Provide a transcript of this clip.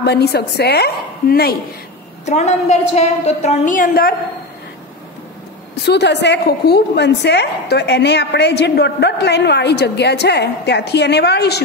બની શકશે નહીં. 3 અંદર છે તો 3ની અંદર શું થશે? ખોખું બનશે. તો એને આપણે જે dot dot line વાળી જગ્યા છે ત્યાંથી એને વાળીશું.